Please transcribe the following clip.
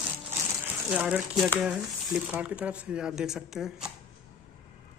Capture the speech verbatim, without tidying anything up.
ये ऑर्डर किया गया है फ्लिपकार्ट की तरफ से, ये आप देख सकते हैं।